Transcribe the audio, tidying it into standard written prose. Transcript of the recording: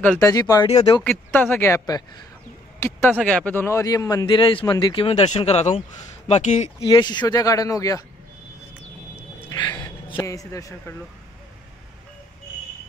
गलता जी पहाड़ी, और देखो कितना सा गैप है, कितना सा गैप है दोनों। और ये मंदिर है, इस मंदिर के मैं दर्शन कराता हूँ। बाकी ये सिसोदिया गार्डन हो गया, यहीं से दर्शन कर लो।